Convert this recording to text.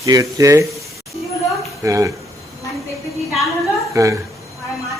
কি হচ্ছে? কি হলো? হ্যাঁ। মানে পেঁপে দিয়ে ডাল হলো। হ্যাঁ। আর মাছ।